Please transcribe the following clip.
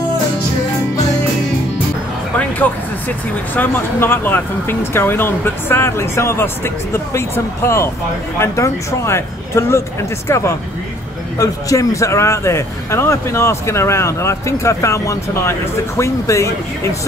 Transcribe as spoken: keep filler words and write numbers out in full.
Bangkok is a city with so much nightlife and things going on, but sadly some of us stick to the beaten path and don't try to look and discover those gems that are out there. And I've been asking around, and I think I found one tonight. It's the Queen Bee in